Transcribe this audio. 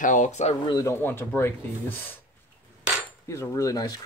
Towel, because I really don't want to break these. These are really nice.